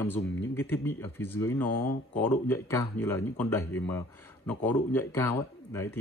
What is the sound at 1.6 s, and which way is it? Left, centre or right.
Speech, left.